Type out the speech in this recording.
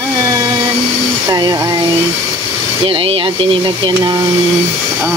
Tayo ay, yan ay atin nilagyan ng